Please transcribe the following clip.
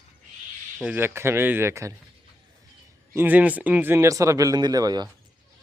এই যে একখানে, এই যে একখানে। ইঞ্জিনিয়ার ছাড়া বিল্ডিং দিলে ভাই।